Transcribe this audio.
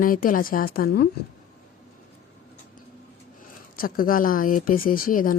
నేనైతే ఇలా చేస్తాను. చక్కగా అలా వేపేసేసి ఏదన్నా.